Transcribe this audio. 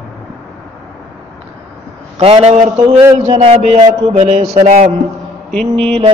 قال ورته ویل جناب یعقوب علیه السلام، انی.